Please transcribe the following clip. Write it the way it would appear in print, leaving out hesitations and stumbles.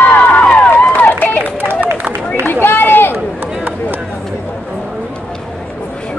Okay, you got it.